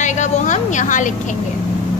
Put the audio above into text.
आएगा वो हम यहाँ लिखेंगे।